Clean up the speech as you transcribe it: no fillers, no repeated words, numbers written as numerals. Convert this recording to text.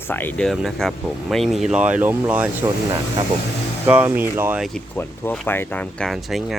ใสเดิมนะครับผมไม่มีรอยล้มรอยชนหนักครับผมก็มีรอยขีดข่วนทั่วไปตามการใช้งาน